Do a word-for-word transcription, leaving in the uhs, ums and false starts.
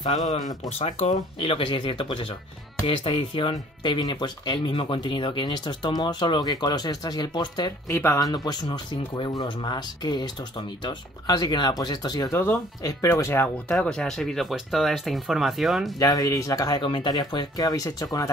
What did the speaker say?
Dando por saco. Y lo que sí es cierto, pues eso, que esta edición te viene pues el mismo contenido que en estos tomos, solo que con los extras y el póster, y pagando pues unos cinco euros más que estos tomitos. Así que nada, pues esto ha sido todo. Espero que os haya gustado, que os haya servido pues toda esta información. Ya me diréis en la caja de comentarios pues qué habéis hecho con Attack.